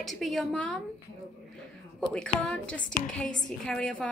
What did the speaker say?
To be your mum, but we can't, just in case you carry a